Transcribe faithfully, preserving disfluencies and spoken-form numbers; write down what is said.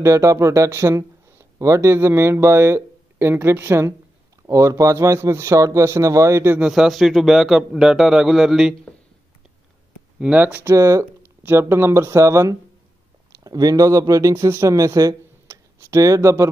Data protection, what is meant by encryption? और पांचवा इसमें short question है, why it is necessary to backup data regularly. Next chapter number seven Windows operating system में से state the.